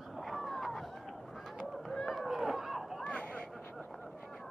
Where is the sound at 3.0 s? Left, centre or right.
Left.